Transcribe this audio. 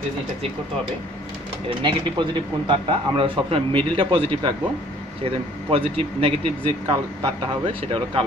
যে জিনিসটা চেক করতে হবে, নেগেটিভ পজিটিভ কোন তারটা, আমরা সবসময় মিডিলটা পজিটিভ রাখবো, সেক্ষেত্রে পজিটিভ নেগেটিভ যে তারটা হবে সেটা হলো কালো।